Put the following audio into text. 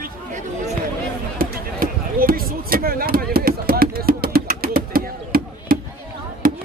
Ovi suci imaju najmanje veza HNS-om ikad, Bog te jebo.